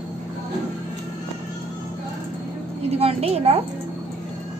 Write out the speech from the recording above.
ఇదిగోండి ఇలా.